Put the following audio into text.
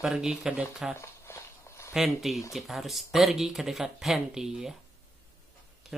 Pergi ke dekat Penti. Kita harus pergi ke dekat Penti ya. Kita